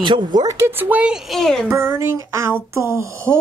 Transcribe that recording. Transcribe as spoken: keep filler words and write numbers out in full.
To work its way in, burning out the whole